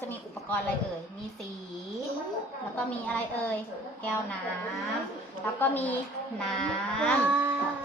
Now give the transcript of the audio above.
จะมีอุปกรณ์อะไรเอ่ย มีสี แล้วก็มีอะไรเอ่ย แก้วน้ำ แล้วก็มีน้ำ